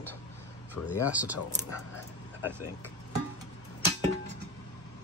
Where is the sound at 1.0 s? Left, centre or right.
Centre.